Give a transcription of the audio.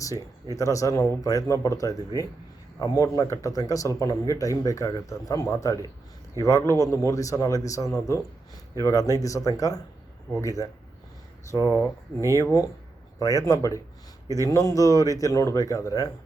ಈ ಥರ ಸರ್, ನಾವು ಪ್ರಯತ್ನ ಪಡ್ತಾಯಿದ್ದೀವಿ, ಅಮೌಂಟನ್ನ ಕಟ್ಟೋ ತನಕ ಸ್ವಲ್ಪ ನಮಗೆ ಟೈಮ್ ಬೇಕಾಗುತ್ತೆ ಅಂತ ಮಾತಾಡಿ. ಇವಾಗಲೂ ಒಂದು 3 ದಿವಸ 4 ದಿವಸ ಅನ್ನೋದು ಇವಾಗ 15 ದಿವಸ ತನಕ ಹೋಗಿದೆ. ಸೊ ನೀವು ಪ್ರಯತ್ನ ಪಡಿ. ಇದು ಇನ್ನೊಂದು ರೀತಿಯಲ್ಲಿ ನೋಡಬೇಕಾದ್ರೆ.